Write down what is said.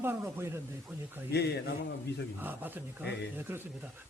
반으로 보이는데 보니까 예, 남한강 비석입니다. 아, 맞습니까? 예, 예. 그렇습니다.